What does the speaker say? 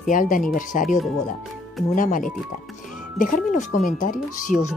De aniversario de boda, en una maletita. Dejadme en los comentarios si os